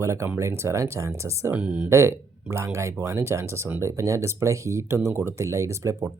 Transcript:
Complaints വരാൻ chances ഉണ്ട്. ബ്ലാങ്കായി പോകാനും ചാൻസസ് ഉണ്ട്. ഇപ്പം ഞാൻ ഡിസ്പ്ലേ ഹീറ്റൊന്നും കൊടുത്തില്ല. ഈ ഡിസ്പ്ലേ.